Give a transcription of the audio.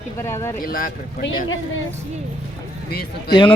ಇಲ್ಲ, ಹಾಕ್ರಿ ಪಡ್ಯ. 20 ರೂಪಾಯಿ.